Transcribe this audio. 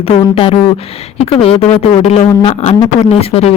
ఉంటారు. ఇక వేదవతి ఒడిలో ఉన్న అన్నపూర్ణేశ్వరి.